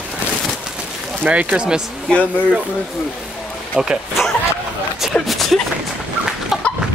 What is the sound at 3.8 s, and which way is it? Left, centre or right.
Speech, centre.